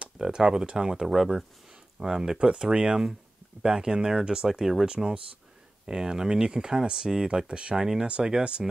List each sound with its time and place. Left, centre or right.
0.2 s speech: centre
1.0 s speech: centre
2.0 s speech: centre
4.8 s speech: right
5.9 s speech: centre
7.7 s speech: centre